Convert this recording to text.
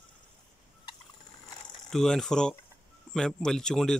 To and fro में വലിച്ചുകൊണ്ടിരുന്നു.